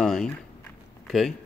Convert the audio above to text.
9, okay?